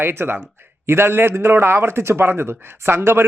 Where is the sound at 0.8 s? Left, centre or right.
Right.